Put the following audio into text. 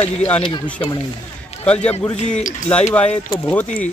जी के आने की खुशियाँ मनाएंगे। कल जब गुरुजी लाइव आए तो बहुत ही।